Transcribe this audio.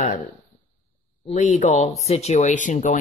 legal situation going.